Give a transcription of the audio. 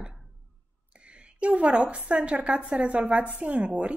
Eu vă rog să încercați să rezolvați singuri.